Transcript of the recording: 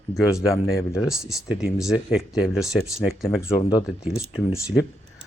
Gözlemleyebiliriz. İstediğimizi ekleyebiliriz. Hepsini eklemek zorunda da değiliz. Tümünü silip.